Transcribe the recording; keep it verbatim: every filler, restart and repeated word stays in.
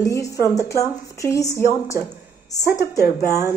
Leaves from the clump of trees yonder set up their band.